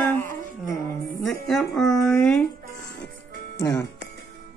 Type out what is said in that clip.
Ừ, em ơi. Nào.